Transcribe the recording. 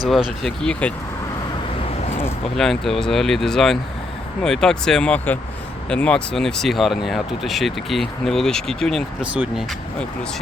Залежить, як їхати. Ну, погляньте взагалі дизайн. Ну і так, це Yamaha NMAX, вони всі гарні, а тут ще й такий невеличкий тюнінг присутній. Ну і плюс ще.